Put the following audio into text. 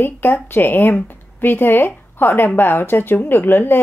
Các trẻ em. Vì thế, họ đảm bảo cho chúng được lớn lên.